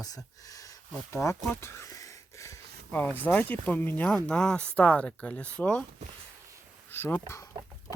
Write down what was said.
Отак от. А ззаді поміняв на старе колесо, щоб.